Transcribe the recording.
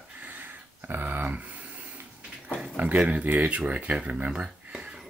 I'm getting to the age where I can't remember.